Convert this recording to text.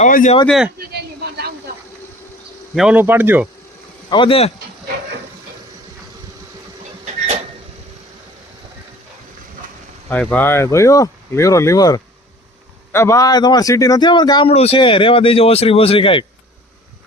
આવા દે, આવા દે. ને ઓલું પાડજો, આવા દે. ભાઈ ભાઈ, જોયો લીવરો લીવર. એ ભાઈ, તમારી સિટી નથી, અમારે ગામડું છે. રેવા દેજો ઓસરી બોસરી કઈક.